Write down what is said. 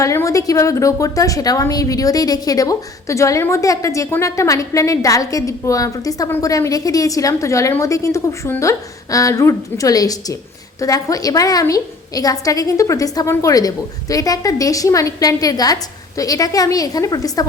জলের মধ্যে কীভাবে গ্রো করতে হয় সেটাও আমি এই ভিডিওতেই দেখিয়ে দেবো। তো জলের মধ্যে একটা যে কোনো একটা মানি প্ল্যান্টের ডালকে প্রতিস্থাপন করে আমি রেখে দিয়েছিলাম। তো জলের মধ্যে কিন্তু খুব সুন্দর রুট চলে এসছে। তো দেখো, এবারে আমি এই গাছটাকে কিন্তু প্রতিস্থাপন করে দেবো। তো এটা একটা দেশি মানি প্ল্যান্টের গাছ। তো এটাকে আমি এখানে প্রতিস্থাপন।